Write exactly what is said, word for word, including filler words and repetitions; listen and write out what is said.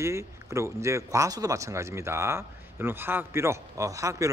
그리고 이제 과수도 마찬가지입니다. 이런 화학비료, 어, 화학비료.